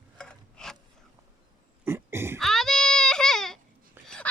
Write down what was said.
Abi.